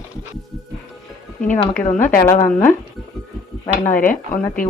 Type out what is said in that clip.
ഇനി നമുക്കിതൊന്ന് തിള വന്ന് വരണവരെ ഒന്ന് തീ.